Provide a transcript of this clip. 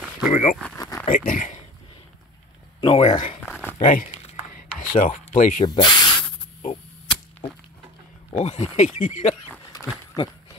Here we go. Right there. Nowhere. Right? So, place your bet. Oh. Oh. Oh. Yeah.